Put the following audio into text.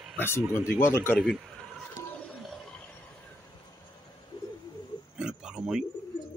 La 54 el Carifino. Mira el palomo ahí.